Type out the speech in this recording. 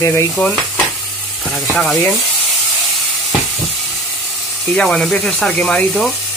De bacon para que se haga bien. Y ya cuando empiece a estar quemadito,